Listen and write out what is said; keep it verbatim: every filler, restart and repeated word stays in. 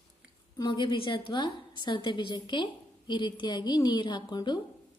ಮೊಗೆ ಬೀಜ ಅಥವಾ ಸೌತೆ ಬೀಜಕ್ಕೆ ಈ ರೀತಿಯಾಗಿ ನೀರು ಹಾಕ್ಕೊಂಡು.